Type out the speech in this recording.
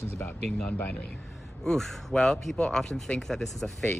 About being non-binary? Oof, well, people often think that this is a phase.